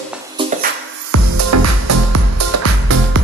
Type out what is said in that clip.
(no speech)